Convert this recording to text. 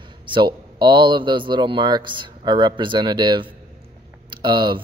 So all of those little marks are representative of